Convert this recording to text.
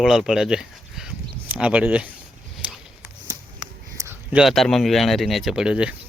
ઓળલ પડે જો, આ પડ્યો જો. જો, તાર મમ્મી વેણેરી નીચે પડ્યો છે.